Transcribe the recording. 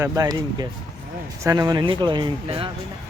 બહાર એમ કે સાને મને નીકળો એમ કે. ના ભાઈ ના.